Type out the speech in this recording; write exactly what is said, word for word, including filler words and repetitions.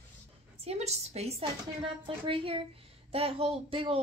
See how much space that cleared up, like right here? That whole big old